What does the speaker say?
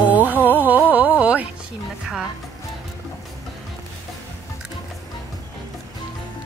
โห ชิมนะคะ